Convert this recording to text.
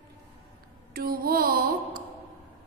To walk.